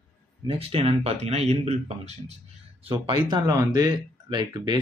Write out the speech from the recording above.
Next என்னென்னு பார்த்தீங்கன்னா inbuilt functions. So பைத்தானில் வந்து லைக்.